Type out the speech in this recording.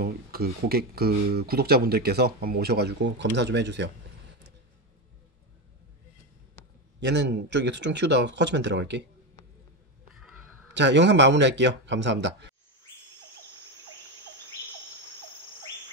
그 고객, 그 구독자분들께서 한번 오셔가지고 검사 좀 해주세요. 얘는 저기서 좀 키우다가 커지면 들어갈게. 자, 영상 마무리할게요. 감사합니다.